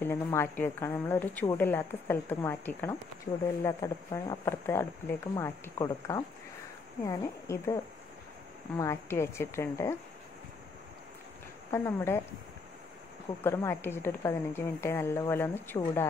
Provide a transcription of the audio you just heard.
നിന്ന് മാറ്റി വെക്കണം. നമ്മളൊരു ചൂടില്ലാത്ത സ്ഥലത്ത് മാറ്റിക്കണം. ചൂടില്ലാത്ത അടുപ്പാണ് അപ്പുറത്തെ അടുപ്പിലേക്ക് മാറ്റി കൊടുക്കാം. ഞാൻ ഇത് മാറ്റി വെച്ചിട്ടുണ്ട്. അപ്പം നമ്മുടെ കുക്കർ മാറ്റി വെച്ചിട്ട് ഒരു 15 മിനിറ്റ് നല്ലപോലെ ഒന്ന് ചൂടാ.